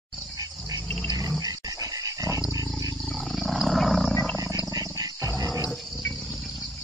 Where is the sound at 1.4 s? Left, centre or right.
Right.